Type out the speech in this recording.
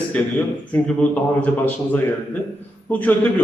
Geliyor. Çünkü bu daha önce başımıza geldi. Bu kötü bir